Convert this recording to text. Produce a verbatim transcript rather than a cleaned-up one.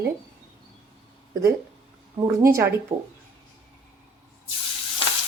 ഇത് മുറിഞ്ഞു ചാടിപ്പോവും.